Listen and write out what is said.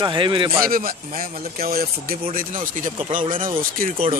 है मेरे पास। नहीं, मैं मतलब क्या हुआ, जब फुग्गे फोड़ रही थी ना उसकी, जब कपड़ा उड़ा ना, उसकी रिकॉर्ड।